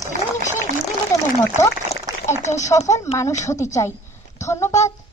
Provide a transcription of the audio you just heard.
ইংলিশের রুনি ম্যাডামের মতো একজন সফল মানুষ হতে চাই। ধন্যবাদ।